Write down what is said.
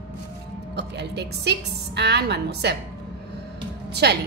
Okay, I'll take 6 and one more, 7. चलिए।